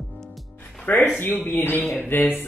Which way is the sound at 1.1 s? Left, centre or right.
Left.